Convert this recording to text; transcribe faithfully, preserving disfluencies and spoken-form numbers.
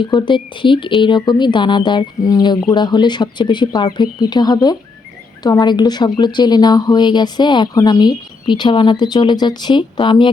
করতে ঠিক এইরকমই দানাদার গুঁড়া হলে সবচেয়ে বেশি পারফেক্ট পিঠা হবে। তো আমার এগুলো সবগুলো চেলে নেওয়া হয়ে গেছে। এখন আমি পিঠা বানাতে চলে যাচ্ছি। তো আমি।